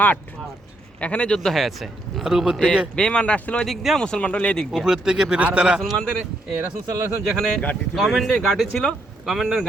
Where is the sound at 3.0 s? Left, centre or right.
Centre.